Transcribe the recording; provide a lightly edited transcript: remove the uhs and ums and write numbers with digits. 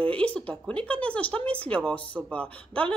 Isto tako, nikad ne znaš šta misli ova osoba, da li